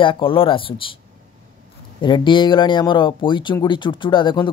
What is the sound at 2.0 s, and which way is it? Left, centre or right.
Speech, centre.